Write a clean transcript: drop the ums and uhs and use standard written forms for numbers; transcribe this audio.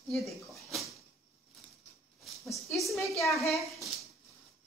ये देखो, बस इसमें क्या है,